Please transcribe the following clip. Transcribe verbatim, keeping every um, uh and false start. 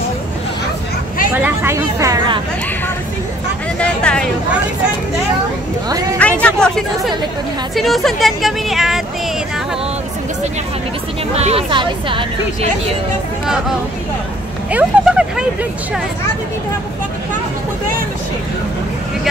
Wala tayong pera. Ano na lang tayo? Ay, nako, sinusundan, sinusundan kami ni ate. Naka- Oo, gusto, gusto niya kami. Gusto niya makasali sa ano, video. Oo. Ewan ko bakit high blood siya. I didn't even have a fucking problem with that shit.